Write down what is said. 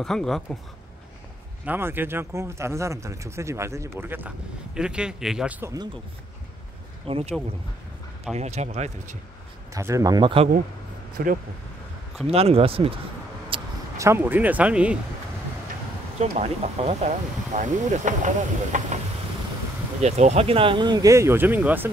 한 것 같고, 나만 괜찮고 다른 사람들은 죽든지 말든지 모르겠다 이렇게 얘기할 수도 없는 거고, 어느 쪽으로 방향을 잡아가야 될지 다들 막막하고 두렵고 겁나는 것 같습니다. 참 우리네 삶이 좀 많이 빡빡하다라는, 많이 우려스럽다라는 걸 이제 더 확인하는 게 요즘인 것 같습니다.